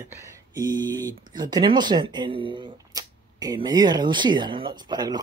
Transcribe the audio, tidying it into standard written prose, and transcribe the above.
Y lo tenemos en medida reducida, ¿no? Para los